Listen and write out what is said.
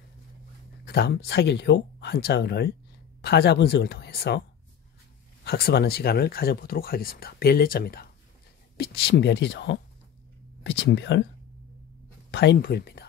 그 다음 사길료 한자어를 파자 분석을 통해서 학습하는 시간을 가져보도록 하겠습니다. 별내자입니다. 미친 별이죠. 미친 별, 파인불입니다.